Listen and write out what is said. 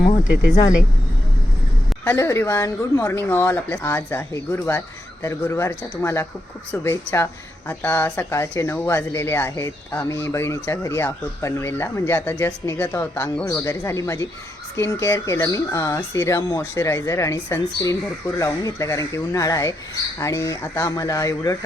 होते ते झाले. Hello everyone, good morning all. आपल्या आज आहे गुरुवार, तर गुरुवारच्या तुम्हाला खूप खूप शुभेच्छा. आता सकाळचे 9 वाजलेले आहेत. आम्ही बहिणीच्या घरी आहोत पनवेलला. म्हणजे आता जस्ट निघत आहोत. आंघोळ वगैरे झाली माझी, स्किन केअर केलं मी, सिरम, मॉइश्चरायझर आणि सनस्क्रीन भरपूर लावून घेतलं, कारण की उन्हाळा आहे आणि आता आम्हाला एवढं.